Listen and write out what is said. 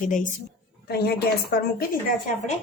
દઈશું. તો અહીંયા ગેસ પર મૂકી દીધા છે આપણે.